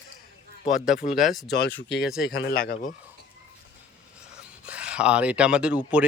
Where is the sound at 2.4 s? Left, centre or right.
Left.